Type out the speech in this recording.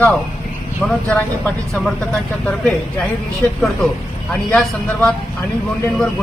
गाव मनोज जरांगे पाटील समर्थकांच्या तर्फे जाहीर निषेध करतो आणि या संदर्भात अनिल बोंडेंवर.